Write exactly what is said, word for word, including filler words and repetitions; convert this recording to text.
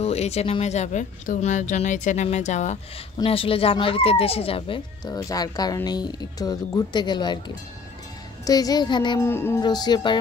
H N এমে যাবে, তো ওনার জন্য এইচ এন এমে যাওয়া। উনি আসলে জানুয়ারিতে দেশে যাবে, তো যার কারণেই একটু ঘুরতে গেল আর কি। তো এই যে এখানে রসিয়ার পাড়ের।